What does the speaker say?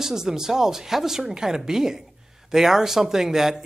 Themselves have a certain kind of being. They are something that